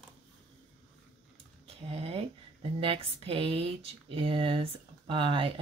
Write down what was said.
Okay, the next page is by